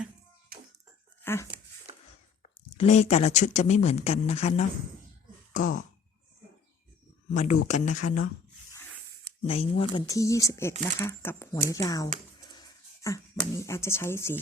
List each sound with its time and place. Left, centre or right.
1.2 s speech: centre
2.4 s speech: left
7.3 s speech: left
9.5 s speech: left
12.5 s a sound: centre
13.5 s speech: centre